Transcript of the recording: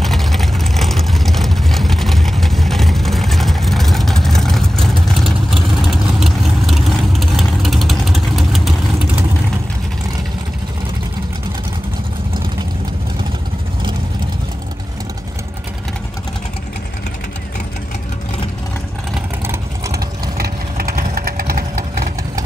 (no speech)